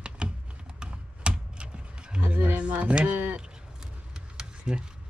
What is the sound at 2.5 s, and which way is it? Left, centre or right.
Speech, right.